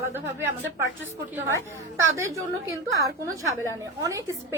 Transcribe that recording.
আলাদাভাবে আমাদের পারচেস করতে হয়, তাদের জন্য কিন্তু আর কোনো ঝামেলা নেই। অনেক।